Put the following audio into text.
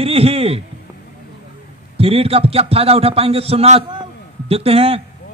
Free hit का क्या फायदा उठा पाएंगे सोमनाथ, देखते हैं।